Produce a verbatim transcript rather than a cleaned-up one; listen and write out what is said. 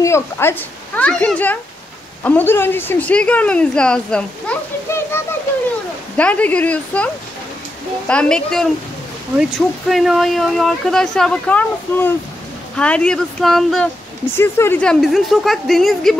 Yok, aç. Hayır. Çıkınca. Ama dur, önce şimşeği görmemiz lazım. Ben şimşeği zaten görüyorum. Nerede görüyorsun? Ben bekliyorum. Ay çok fena yağıyor arkadaşlar, bakar mısınız? Her yer ıslandı. Bir şey söyleyeceğim. Bizim sokak deniz gibi.